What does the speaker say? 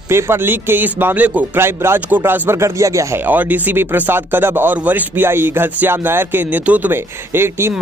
Paper leak के इस मामले को क्राइम ब्रांच को ट्रांसफर कर दिया गया है और डीसीपी प्रसाद कदम और वरिष्ठ पीआई घनश्याम नायर के नेतृत्व में एक टीम।